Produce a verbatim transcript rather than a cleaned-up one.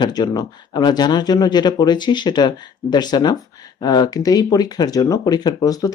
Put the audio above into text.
জন্য আমরা জানার জন্য যেটা পড়েছি সেটা that's enough. কিন্তু এই পরীক্ষার জন্য, পরীক্ষার প্রস্তুতি।